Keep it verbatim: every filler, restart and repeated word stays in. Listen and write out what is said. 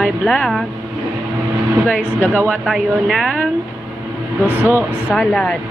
My vlog. So guys, gagawa tayo ng guso salad.